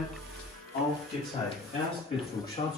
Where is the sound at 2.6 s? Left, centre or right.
Centre.